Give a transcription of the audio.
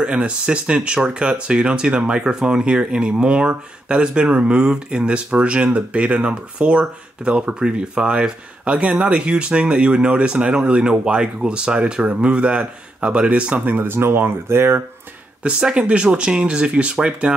And assistant shortcut, so you don't see the microphone here anymore. That has been removed in this version, the beta number 4, developer preview 5. Again, not a huge thing that you would notice, and I don't really know why Google decided to remove that, but it is something that is no longer there. The second visual change is if you swipe down.